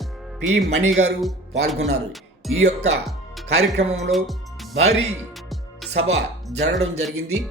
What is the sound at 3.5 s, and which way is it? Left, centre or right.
Speech, right.